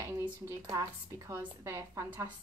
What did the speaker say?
Getting these from Docrafts because they're fantastic.